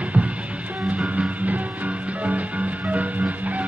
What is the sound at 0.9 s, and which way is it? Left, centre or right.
Music, right.